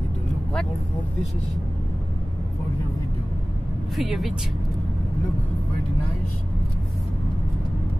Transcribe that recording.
Video. Look, What? All this is for your video. For your video. Look, very nice.